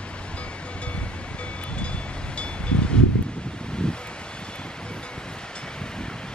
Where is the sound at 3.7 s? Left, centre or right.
Left.